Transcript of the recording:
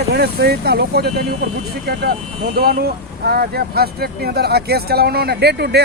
ગણેશ સહિતના લોકો છે તેની ઉપર ગુજસીકેટ નોંધવાનું, આ જે ફાસ્ટ ટ્રેકની અંદર આ કેસ ચલાવવાનો અને day to day.